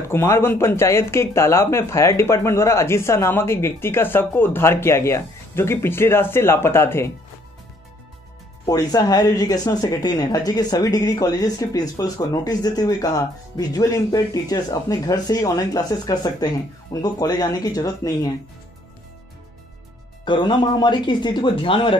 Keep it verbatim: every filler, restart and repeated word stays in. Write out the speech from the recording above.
कुमारबंद पंचायत के एक तालाब में फायर डिपार्टमेंट द्वारा अजीत शाह नामक एक व्यक्ति का शव को उद्धार किया गया, जो कि पिछली रात से लापता थे। ओडिशा higher educational secretary ने राज्य के सभी डिग्री कॉलेजेस के प्रिंसिपल्स को नोटिस देते हुए कहा, visual impaired teachers अपने घर से ही ऑनलाइन क्लासेस कर सकते हैं, उनको कॉलेज आने की जरूरत नहीं है। कोरोना महामारी की स्थिति को ध्यान में।